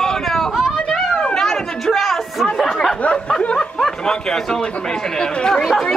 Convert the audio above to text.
Oh no! Oh no! Not in the dress! Come on, Cassie. It's only from H&M. 3, 3,